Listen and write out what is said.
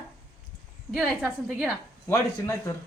गिळायचं असेल तर गिळा. वाढीची नाही तर.